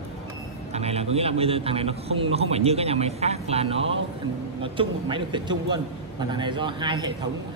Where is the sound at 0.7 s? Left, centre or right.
Centre.